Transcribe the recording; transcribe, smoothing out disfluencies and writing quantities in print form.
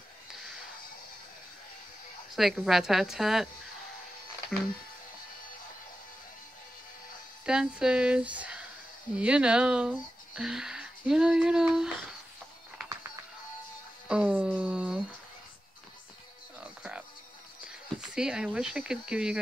It's like rat-tat-tat. Dancers, you know. You know, you know. Oh. Oh crap. See, I wish I could give you guys.